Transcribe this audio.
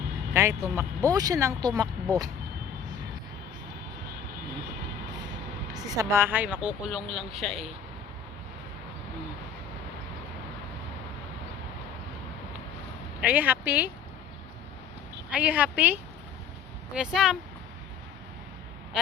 Kahit tumakbo siya ng tumakbo. Kasi sa bahay, makukulong lang siya eh. Are you happy? Are you happy? Kuya Sam?